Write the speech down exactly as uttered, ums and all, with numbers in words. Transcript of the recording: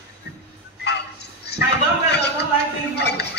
My dumbbell does not like being hugged.